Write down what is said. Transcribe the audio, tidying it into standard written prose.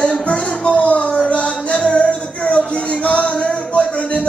And furthermore, I've never heard of a girl cheating on her boyfriend in